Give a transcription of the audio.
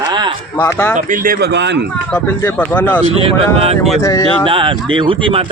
માતા. કપિલદેવ ભગવાન. કપિલદેવ ભગવાનના અશ્રુ પડ્યા કપિલદેવ ભગવાન. એમાંથી અહીંયા. દેહૂતિ માતા.